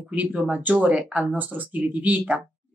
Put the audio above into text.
Equilibrio maggiore al nostro stile di vita.